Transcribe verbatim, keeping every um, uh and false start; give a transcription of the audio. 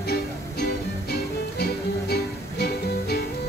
(no speech)